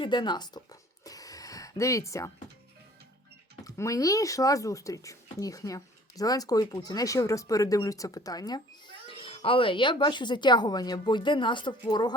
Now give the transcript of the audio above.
Йде наступ? Дивіться. Мені йшла зустріч їхня Зеленського і Путіна. Я ще раз передивлюсь це питання. Але я бачу затягування, бо йде наступ ворога.